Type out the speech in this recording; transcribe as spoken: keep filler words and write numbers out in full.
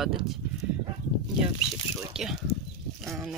Падать. Я вообще в шоке. А,